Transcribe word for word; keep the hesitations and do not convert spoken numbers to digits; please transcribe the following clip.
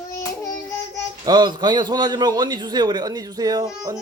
어, 강희야 손 하지 말고 언니 주세요 그래. 언니 주세요. 언니.